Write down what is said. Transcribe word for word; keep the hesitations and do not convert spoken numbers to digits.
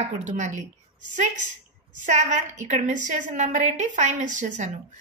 రాకూడదు మళ్ళీ. Six, seven, ఇక్కడ మిస్ చేసిన నెంబర్ ఏంటి? ఫైవ్ మిస్ చేశాను.